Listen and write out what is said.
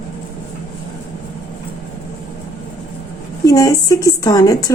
Yine 8 tane.